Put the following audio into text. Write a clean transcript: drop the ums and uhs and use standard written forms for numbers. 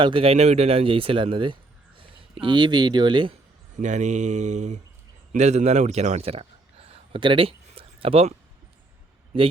ആൾക്ക് കഴിഞ്ഞ വീഡിയോയിൽ ഞാൻ ജയിച്ചില്ല തന്നത്. ഈ വീഡിയോയിൽ ഞാൻ എന്തെങ്കിലും തിന്നാനോ കുടിക്കാനോ കാണിച്ചു തരാം. Okay, ready? അപ്പം.